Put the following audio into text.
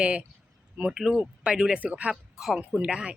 มดลูกไปดูแลสุขภาพของคุณได้